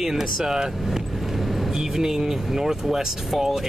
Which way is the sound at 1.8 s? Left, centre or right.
Centre.